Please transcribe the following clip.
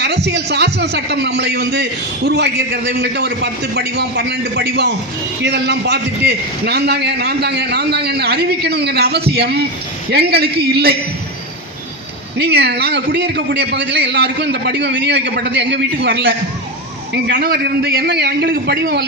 அரசியல் சாசன சட்டம் நம்மளை வந்து உருவாக்கி இருக்கிறது. இவங்கள்ட்ட ஒரு 10 படிவம் 12 படிவம் இதெல்லாம் பார்த்துட்டு நான் தாங்க நான் தாங்க நான் தாங்கன்னு அறிவிக்கணுங்கிற அவசியம் எங்களுக்கு இல்லை. நாங்கள் குடியிருக்கக்கூடிய பகுதியில் எல்லாருக்கும் இந்த படிவம் விநியோகிக்கப்பட்டது. எங்கள் வீட்டுக்கு வரல. எங்கள் கணவர் இருந்து என்னங்க எங்களுக்கு படிவம் வரல.